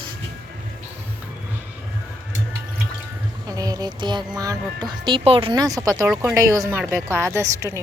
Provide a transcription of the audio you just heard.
ನೋಡಿ, ಈ ರೀತಿಯಾಗಿ ಮಾಡಿಬಿಟ್ಟು ಟೀ ಪೌಡ್ರನ್ನ ಸ್ವಲ್ಪ ತೊಳ್ಕೊಂಡೇ ಯೂಸ್ ಮಾಡಬೇಕು ಆದಷ್ಟು ನೀವು.